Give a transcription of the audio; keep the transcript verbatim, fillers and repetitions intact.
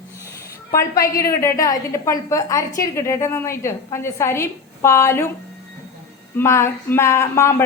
പൾപ്പാക്കി എടുക്കട്ടെ കേട്ടോ. ഇതിന്റെ പൾപ്പ് അരച്ചെടുക്കട്ടെ കേട്ടോ നന്നായിട്ട്. പഞ്ചസാരയും പാലും മാ- മാ- മാമ്പഴ.